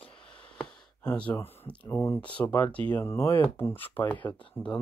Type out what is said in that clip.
Also, und sobald ihr neue Punkt speichert, dann